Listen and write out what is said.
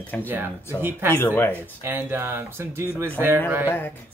Attention. so Yeah, he passed it. either way, it's And some dude was there, playing out of the right? back.